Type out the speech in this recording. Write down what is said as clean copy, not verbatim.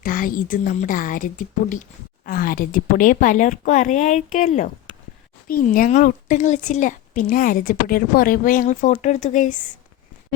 ഇത് നമ്മുടെ ആരതിപ്പൊടി. ആരതിപ്പൊടിയെ പലർക്കും അറിയായിരിക്കുമല്ലോ. പിന്നെ ഞങ്ങൾ ഒട്ടും കളിച്ചില്ല. പിന്നെ ആരതിപ്പൊടിയുടെ പുറകെ പോയി ഞങ്ങൾ ഫോട്ടോ എടുത്തു ഗൈസ്.